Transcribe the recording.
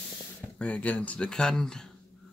We're gonna get into the cutting.